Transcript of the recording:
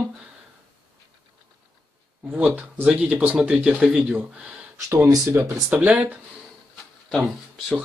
Вот, зайдите, посмотрите это видео, что он из себя представляет. Там все.